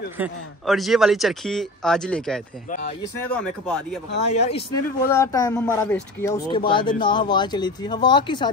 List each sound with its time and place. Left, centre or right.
0.2 s speech: centre
4.2 s speech: left
5.0 s speech: centre